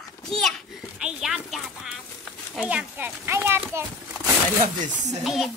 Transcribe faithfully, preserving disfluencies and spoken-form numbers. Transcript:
Yeah, I love that. I love this. I love this. I love this.